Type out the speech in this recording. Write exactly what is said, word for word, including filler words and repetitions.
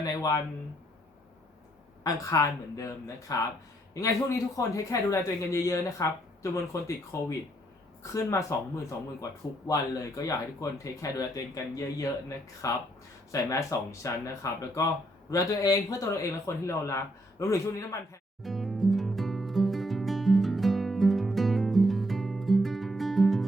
ในวัน อังคารเหมือนเดิมนะครับ ยังไงช่วงนี้ทุกคน take care ดูแลตัวเองกันเยอะๆนะครับจำนวนคนติดโควิด ขึ้นมา สองหมื่น สองหมื่น กว่าทุกวันเลย ก็อยากให้ทุกคน take care ดูแลตัวเองกันเยอะๆนะครับ ใส่แมสสองชั้นนะครับ แล้วก็ดูแลตัวเองเพื่อตัวเราเองและคนที่เรารักรวมถึงช่วงนี้น้ำมันแพง